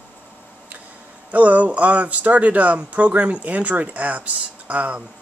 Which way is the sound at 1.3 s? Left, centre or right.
Right.